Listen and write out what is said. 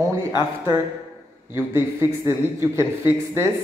Only after they fix the leak, you can fix this.